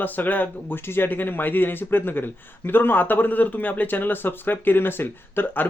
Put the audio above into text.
सगळ्या गोष्टीची या ठिकाणी माहिती देण्याचा प्रयत्न करेल. मित्रांनो, आतापर्यंत जर तुम्ही आपल्या चॅनलला सबस्क्राईब केले नसेल तर.